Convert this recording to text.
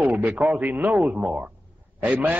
Because he knows more. A man